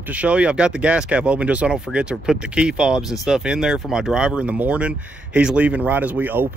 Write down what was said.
To show you, I've got the gas cap open just so I don't forget to put the key fobs and stuff in there for my driver in the morning. He's leaving right as we open.